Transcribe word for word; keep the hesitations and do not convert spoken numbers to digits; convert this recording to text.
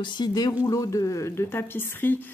Aussi des rouleaux de, de tapisserie.